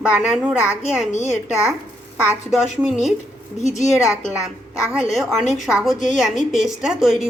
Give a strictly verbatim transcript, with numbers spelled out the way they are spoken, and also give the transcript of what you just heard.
বানানোর আগে আমি এটা পাঁচ দশ মিনিট ভিজিয়ে রাখলাম, তাহলে অনেক সহজেই আমি পেস্টটা তৈরি।